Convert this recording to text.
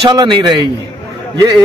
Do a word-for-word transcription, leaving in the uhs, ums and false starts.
नहीं रहेगी। ये।